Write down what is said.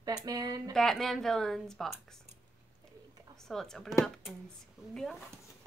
Batman Villains box. There you go. So let's open it up and see what we got.